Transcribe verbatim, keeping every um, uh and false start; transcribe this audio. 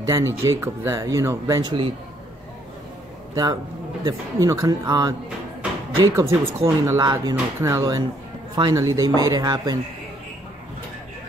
Danny Jacobs that, you know, eventually that the you know uh, Jacobs, he was calling a lot, you know, Canelo, and finally they made it happen.